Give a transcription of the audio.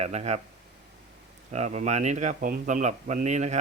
นะครับ ก็ประมาณนี้นะครับผมสำหรับวันนี้นะครับ